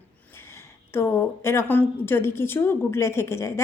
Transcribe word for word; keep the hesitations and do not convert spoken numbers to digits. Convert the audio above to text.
তো এরকম যদি কিছু গুডলে থেকে যায়।